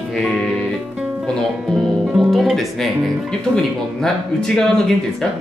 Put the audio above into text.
この音のですね、特にこの内側の弦っていうんですか。